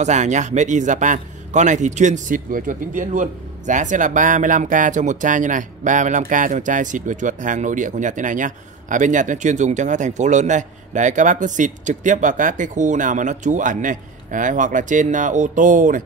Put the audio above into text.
Ràng nhá, made in Japan. Con này thì chuyên xịt đuổi chuột vĩnh viễn luôn. Giá sẽ là 35k cho một chai như này, 35k cho một chai xịt đuổi chuột hàng nội địa của Nhật như này nhá. Ở bên Nhật nó chuyên dùng cho các thành phố lớn đây. Đấy, các bác cứ xịt trực tiếp vào các cái khu nào mà nó trú ẩn này. Đấy, hoặc là trên ô tô này.